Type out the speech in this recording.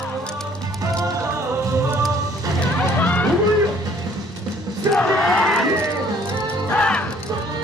思いを。